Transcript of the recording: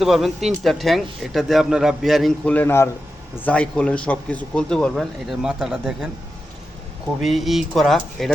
পারবেন তিনটা ঠ্যাং, এটাতে আপনারা বিয়ারিং খোলেন আর যাই খোলেন সব কিছু খুলতে পারবেন। এটার মাথাটা দেখেন খুবই করা। এটা।